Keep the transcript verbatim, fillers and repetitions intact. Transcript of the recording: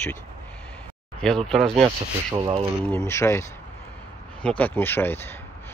Чуть. Я тут размяться пришел, а он мне мешает. Ну как мешает?